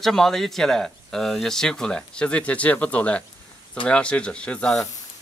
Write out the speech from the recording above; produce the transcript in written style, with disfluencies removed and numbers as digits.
这忙了一天了，也辛苦了。现在天气也不早了，这晚上收拾收拾咱。